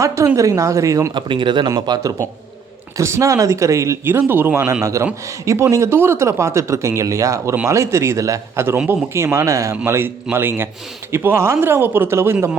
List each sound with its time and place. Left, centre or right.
0.0 s speech: right
1.1 s speech: right
1.7 s a man's voice: right
4.0 s speech: right
4.8 s speech: right
9.8 s speech: right